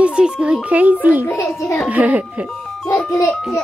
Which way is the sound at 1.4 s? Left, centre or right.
Left.